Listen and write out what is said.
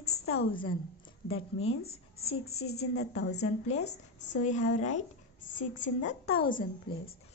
6,000. That means 6 is in the thousand place. So you have write 6 in the thousand place.